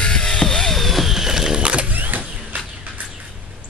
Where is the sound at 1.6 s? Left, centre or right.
Right.